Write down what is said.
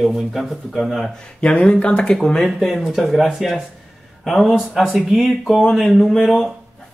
Me encanta tu canal. Y a mí me encanta que comenten. Muchas gracias. Vamos a seguir con el número.